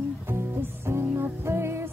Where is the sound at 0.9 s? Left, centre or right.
Right.